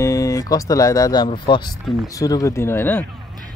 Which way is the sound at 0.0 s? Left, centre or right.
Centre.